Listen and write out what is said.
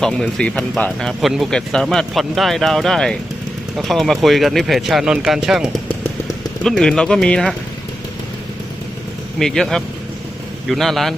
24,000 บาทนะครับ คนภูเก็ตสามารถผ่อนได้ดาวน์ได้ ก็เข้ามาคุยกันที่เพจชานนท์การช่าง รุ่นอื่นเราก็มีนะฮะ มีอีกเยอะครับ อยู่หน้าร้าน